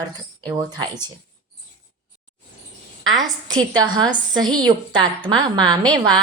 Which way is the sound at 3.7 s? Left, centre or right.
Centre.